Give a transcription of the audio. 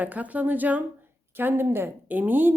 Katlanacağım. Kendimden eminim.